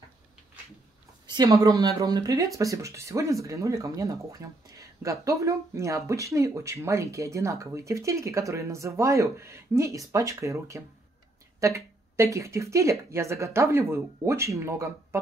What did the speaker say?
Всем огромный-огромный привет! Спасибо, что сегодня заглянули ко мне на кухню. Готовлю необычные, очень маленькие, одинаковые тефтельки, которые называю «не испачкай руки». Таких тефтелек я заготавливаю очень много.